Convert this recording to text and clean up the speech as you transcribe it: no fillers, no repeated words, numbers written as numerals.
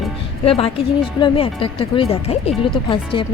এবার বাকি জিনিসগুলো আমি একটা একটা করে দেখাই। এগুলো তো ফার্স্টে।